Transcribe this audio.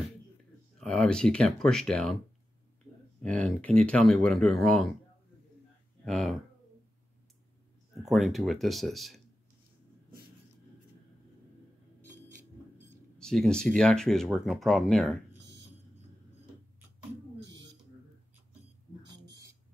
Obviously you can't push down. And can you tell me what I'm doing wrong according to what this is? So you can see the actuators work, no problem there.